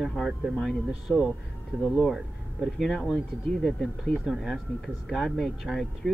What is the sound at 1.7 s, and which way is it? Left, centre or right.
Speech, right.